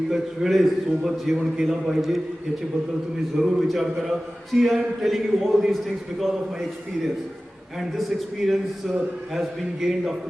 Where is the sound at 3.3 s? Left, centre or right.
Centre.